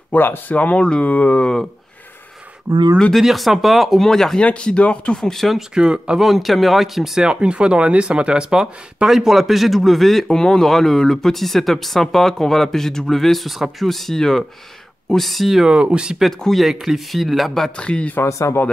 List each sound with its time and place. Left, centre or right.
0.1 s speech: left
0.6 s speech: centre
3.1 s speech: centre
4.4 s speech: centre
5.8 s speech: centre
7.2 s speech: centre
15.7 s speech: centre
16.2 s speech: centre
17.7 s speech: centre
18.1 s speech: left